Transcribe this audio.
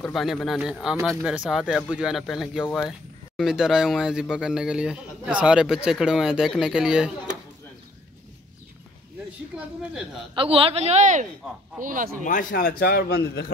कुर्बानी बनाने। अहमद मेरे साथ है, अब्बू जो है ना पहले गया हुआ है। हम इधर आए हुए हैं ज़िबा करने के लिए। ये सारे बच्चे खड़े हुए हैं देखने के लिए। माशाअल्लाह चार बंदे।